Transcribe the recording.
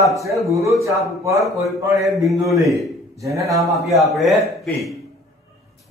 છે. ગુરુ ચાપ ઉપર કોઈ પણ એક બિંદુ લઈએ, જેને નામ આપીએ આપણે પી.